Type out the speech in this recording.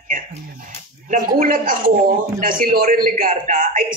Nagulat ako na si Loren Legarda ay